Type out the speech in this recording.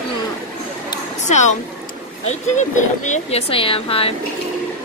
So, are you taking a video of me? Yes, I am. Hi.